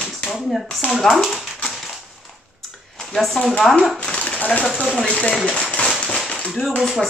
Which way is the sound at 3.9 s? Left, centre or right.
Centre.